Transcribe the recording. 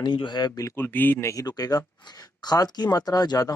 जो है बिल्कुल भी नहीं रुकेगा। खाद की मात्रा ज़्यादा।